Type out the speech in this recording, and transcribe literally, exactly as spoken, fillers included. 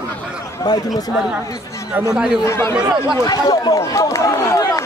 Bite him somebody. And then